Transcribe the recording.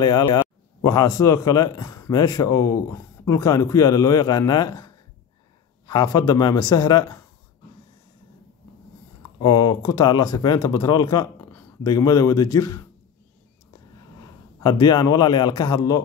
Waxaa sidoo kale meesha uu dhulkani ku yaala loo yaqaanaa xaafadda Maama Sahra oo ku taalla sifeynta batroolka degmada Wadajir. Haddii aan walaalayaal ka hadlo.